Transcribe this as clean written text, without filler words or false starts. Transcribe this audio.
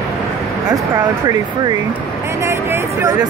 That's probably pretty free. And they just